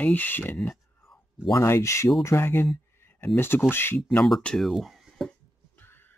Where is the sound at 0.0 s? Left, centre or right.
Left.